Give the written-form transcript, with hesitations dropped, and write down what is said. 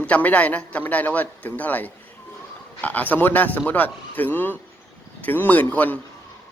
จำไม่ได้นะจำไม่ได้แล้วว่าถึงเท่าไหร่ สมมตินะ สมมติว่าถึง10,000คน